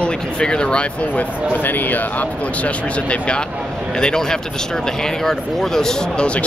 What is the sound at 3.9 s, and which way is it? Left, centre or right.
Speech, centre.